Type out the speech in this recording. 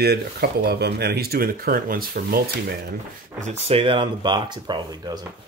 Did a couple of them, and he's doing the current ones for Multiman. Does it say that on the box? It probably doesn't.